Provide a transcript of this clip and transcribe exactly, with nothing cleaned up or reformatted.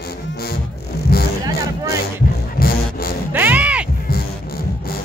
I gotta bring it. Dance!